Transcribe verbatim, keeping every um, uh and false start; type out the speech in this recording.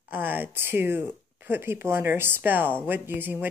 uh, to put people under a spell with using